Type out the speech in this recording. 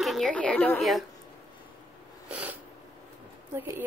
In your hair, don't you? Look at you.